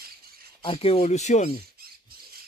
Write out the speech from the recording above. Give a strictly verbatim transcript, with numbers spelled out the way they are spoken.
a que evolucione.